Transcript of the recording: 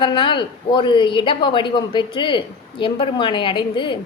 அதனால் ஒரு இடப வடிவம் பெற்று எம்பெருமானை அடைந்து.